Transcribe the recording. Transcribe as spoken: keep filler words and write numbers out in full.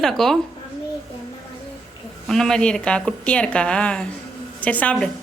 தாக்கோ. உன்ன மாதிரியே இருக்கா? குட்டியாக இருக்கா? சரி, சாப்பிடு.